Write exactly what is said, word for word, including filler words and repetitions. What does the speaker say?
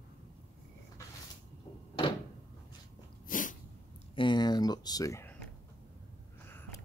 And let's see.